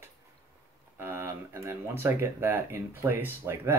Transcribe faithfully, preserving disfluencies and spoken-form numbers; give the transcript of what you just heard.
Um, and then once I get that in place like that,